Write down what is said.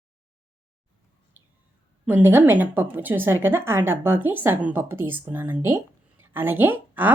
ముందుగా మినప్పప్పు చూసారు కదా, ఆ డబ్బాకి సగం పప్పు తీసుకున్నానండి. అలాగే ఆ